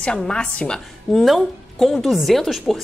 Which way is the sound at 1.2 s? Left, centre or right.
Centre.